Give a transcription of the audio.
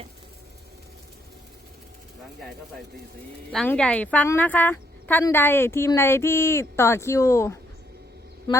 หลังใหญ่ก็ใส่สี หลังใหญ่ฟังนะคะ ท่านใดทีมใดที่ต่อคิว มา